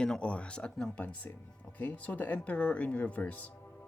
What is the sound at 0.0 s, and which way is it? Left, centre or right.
Speech, centre.